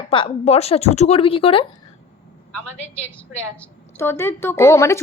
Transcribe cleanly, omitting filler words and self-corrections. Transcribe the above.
বর্ষা ছুচু করবি কি করে? আমাদের জেট স্প্রে আছে। তোদের তোকে। ও মানে।